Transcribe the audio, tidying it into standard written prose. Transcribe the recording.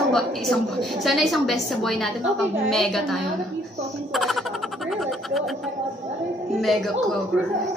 Sana isang beses sa buhay natin makapag-mega tayo. Mega cover.